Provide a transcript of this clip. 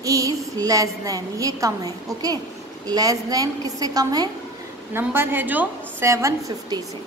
Is less than, ये कम है। Okay, less than किससे कम है? नंबर है जो 750 से।